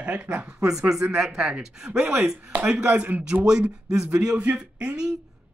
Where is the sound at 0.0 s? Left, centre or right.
Right.